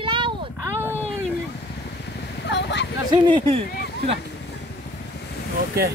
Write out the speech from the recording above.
Laut. Oh, ini. Dari sini. Sudah. Oke.